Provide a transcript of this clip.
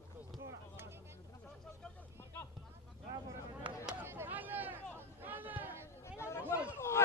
Μπράβο, ρε.